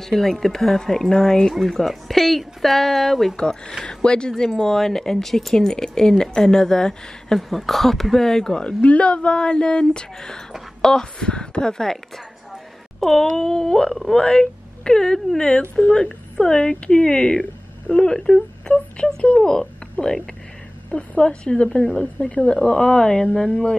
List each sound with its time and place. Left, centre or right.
0.0 s speech: centre
3.3 s speech: centre
7.3 s speech: centre
8.6 s speech: left; by 12.0 s centre
13.0 s a woman's voice: centre
20.9 s speech: left; by 23.8 s centre